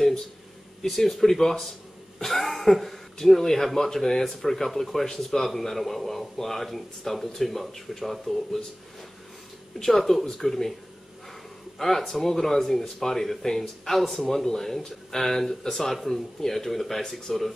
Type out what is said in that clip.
He seems pretty boss. Didn't really have much of an answer for a couple of questions, but other than that it went well. Like, I didn't stumble too much, which I thought was good of me. Alright, so I'm organising this party. The theme's Alice in Wonderland, and aside from, you know, doing the basic sort of